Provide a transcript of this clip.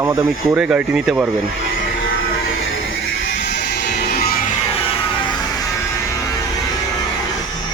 দামাদামি করে গাড়িটি নিতে পারবেন।